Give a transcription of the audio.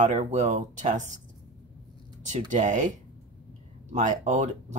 Daughter will test today. My